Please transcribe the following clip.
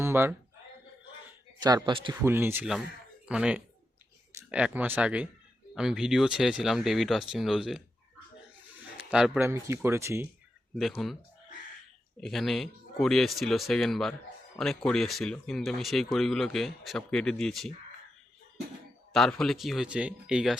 প্রথমবার 4-5টি ফুল নিয়েছিলাম, মানে এক মাস আগে আমি ভিডিও ছেড়েছিলাম ডেভিড অস্টিন রোজের। তারপরে আমি কি করেছি দেখুন, এখানে কড়ি এসেছিলো সেকেন্ডবার, অনেক কড়ি এসেছিলো, কিন্তু আমি সেই কড়িগুলোকে সব কেটে দিয়েছি। তার ফলে কি হয়েছে, এই গাছ।